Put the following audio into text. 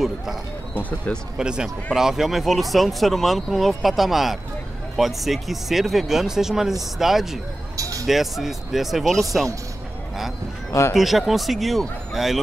Tá? Com certeza. Por exemplo, para haver uma evolução do ser humano para um novo patamar, pode ser que ser vegano seja uma necessidade dessa evolução. Tá? Que tu já conseguiu. A